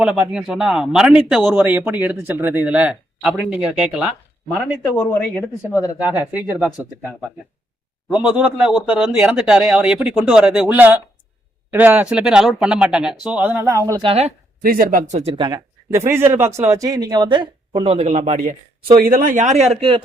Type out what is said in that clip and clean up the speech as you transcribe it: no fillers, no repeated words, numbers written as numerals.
போல பாத்தீங்கன்னு சொன்னா மரணித்த ஒருவரை எப்படி எடுத்து செல்றது இதுல அப்படின்னு நீங்க கேட்கலாம். மரணித்த ஒருவரை எடுத்து செல்வதற்காக ஃப்ரீசர் பாக்ஸ் வச்சிருக்காங்க பாருங்க. ரொம்ப தூரத்துல ஒருத்தர் வந்து இறந்துட்டாரு, அவரை எப்படி கொண்டு வர்றது? உள்ள சில பேர் அலோட் பண்ண மாட்டாங்க. ஸோ அதனால அவங்களுக்காக ஃப்ரீசர் பாக்ஸ் வச்சிருக்காங்க. இந்த ஃப்ரீசர் பாக்ஸ்ல வச்சு நீங்க வந்து கொண்டு வந்துக்கலாம் பாடியை. ஸோ இதெல்லாம் யார் யாருக்கு?